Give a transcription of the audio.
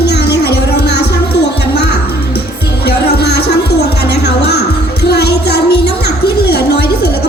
งานเลยค่ะ เดี๋ยวเรามาชั่งตวงกันว่า เดี๋ยวเรามาชั่งตวงกันนะคะว่า ใครจะมีน้ำหนักที่เหลือน้อยที่สุดแล้วก็